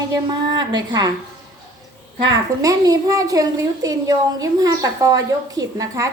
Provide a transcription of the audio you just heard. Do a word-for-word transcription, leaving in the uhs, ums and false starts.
เยอะมากเลยค่ะ ค่ะ คุณแม่มีผ้าเชิงริ้วตีนโยงยี่ห้าตะกอยกขิดนะคะ